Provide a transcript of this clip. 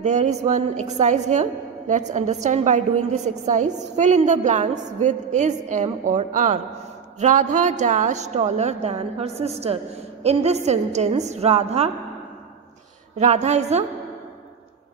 There is one exercise here. Let's understand by doing this exercise. Fill in the blanks with is, am or are. Radha dash taller than her sister. In this sentence, Radha is a